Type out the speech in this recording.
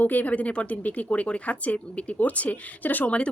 বউকে এইভাবে দিনের পর দিন বিক্রি করে করে খাচ্ছে, বিক্রি করছে, সেটা সৌমালি তো।